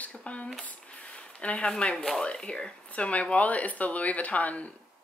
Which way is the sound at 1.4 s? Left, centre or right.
Left.